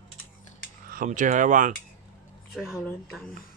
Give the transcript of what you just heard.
係咪最後一彎？最後兩啖。